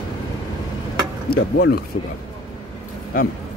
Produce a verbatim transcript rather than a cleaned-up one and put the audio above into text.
Minchia, buono questo qua. Ah.